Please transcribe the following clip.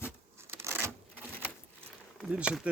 Більше.